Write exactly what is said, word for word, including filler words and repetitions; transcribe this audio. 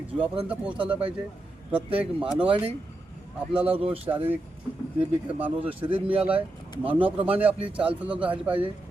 जीवापर्यंत पोहोचायला पाहिजे. प्रत्येक मानवाने आपल्याला जो शारीरिक जे बी काही मानवाचं शरीर मिळालं आहे, मानवाप्रमाणे आपली चालचलन राहिली पाहिजे.